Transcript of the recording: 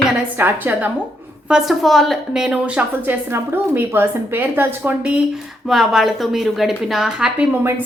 అనేది స్టార్ట్ చేద్దాము. First of all నేను షఫుల్ చేస్తున్నప్పుడు మీ పర్సన్ పేరు తలుచుకోండి, వాళ్ళతో మీరు గడిపిన హ్యాపీ మూమెంట్స్.